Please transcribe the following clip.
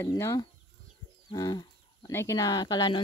No? Ah, na kinakalanon.